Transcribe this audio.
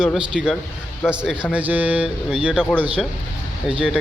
পারবে sticker, plus এখানে যে ইয়েটা করেছে, এই যে এটা।